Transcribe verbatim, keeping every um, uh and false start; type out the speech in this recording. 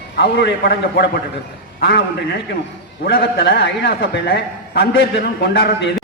அவருடைய படம் இங்க போடப்பட்டிருக்கு. ஆனா ஒன்று நினைக்கணும், உலகத்துல ஐநா சபையில தந்தையர் தினம் கொண்டாடுறது எது?